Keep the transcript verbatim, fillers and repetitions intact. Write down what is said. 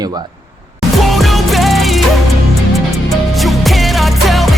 ધન્યવાદ. Won't obey. You cannot tell me.